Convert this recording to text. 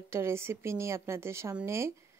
একটা রেসিপি নিয়ে আপনাদের সামনে।